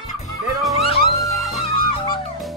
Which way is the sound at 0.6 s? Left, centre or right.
Centre.